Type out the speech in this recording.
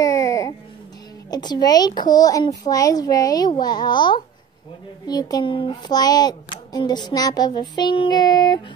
It's very cool and flies very well. You can fly it in the snap of a finger.